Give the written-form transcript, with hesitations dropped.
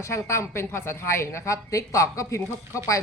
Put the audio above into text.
ช่างตั้มเป็นภาษาไทยนะครับ TikTok ก็พิมพ์เข้าไป